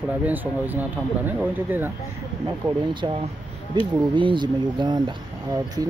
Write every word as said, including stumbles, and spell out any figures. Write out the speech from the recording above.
Tulabe ensonga bwe zinaatambula. Naye nga wenjogerera, olunaku olw'enkya ebivvulu bingi mu Uganda. Uh, tulina.